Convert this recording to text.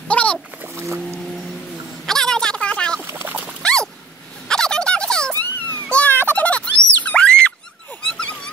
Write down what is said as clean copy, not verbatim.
He went in. I got another jacket for I'll dry it. Hey! Okay, time to go get changed. Yeah, I said 2 minutes.